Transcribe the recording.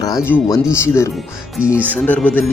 ರಾಜು ವಂದಿಸಿದರು. ಈ ಸಂದರ್ಭದಲ್ಲಿ.